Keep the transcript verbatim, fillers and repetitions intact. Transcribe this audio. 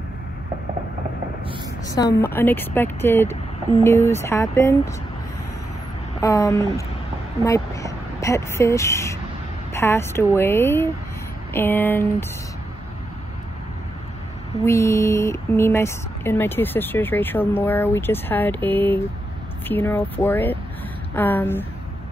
Some unexpected news happened. Um, my pet fish passed away, and we, me, my, and my two sisters, Rachel and Laura, we just had a funeral for it. Um,